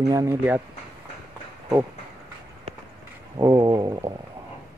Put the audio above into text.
Nih lihat. Oh. Oh.